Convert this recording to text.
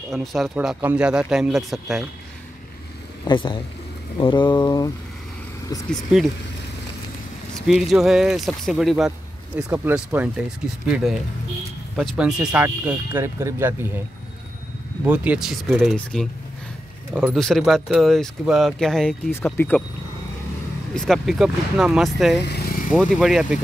अनुसार थोड़ा कम ज़्यादा टाइम लग सकता है, ऐसा है। और इसकी स्पीड जो है सबसे बड़ी बात, इसका प्लस पॉइंट है, इसकी स्पीड है 55 से 60 करीब करीब जाती है, बहुत ही अच्छी स्पीड है इसकी। और दूसरी बात इसके बाद क्या है कि इसका पिकअप इतना मस्त है, बहुत ही बढ़िया पिकअप।